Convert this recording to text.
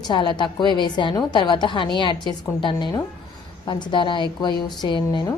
చాలా తక్కువే వేసాను. తర్వాత హనీ యాడ్ చేసుకుంటాను నేను, పంచదార ఎక్కువ యూస్ చేయను నేను.